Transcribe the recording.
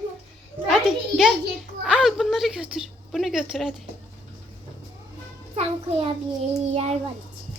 Hadi gel. Al bunları götür. Bunu götür hadi. Sen kurabiye yer var.